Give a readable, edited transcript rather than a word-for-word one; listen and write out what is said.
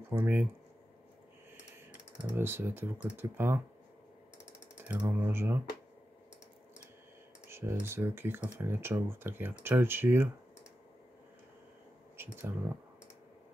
Płomień. Nawet sobie tego typa. Tego może. Przez kilka fajnych czołgów, takich jak Churchill, czy tam no.